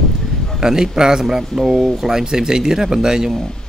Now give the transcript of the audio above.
អានេះប្រើសម្រាប់ដូរកន្លែងផ្សេងផ្សេងទៀតណាប៉ុន្តែខ្ញុំ។